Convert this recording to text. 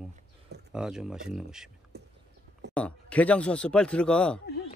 아주 맛있는 것입니다. 아, 개장수 왔어. 빨리 들어가.